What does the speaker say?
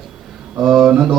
Nanda.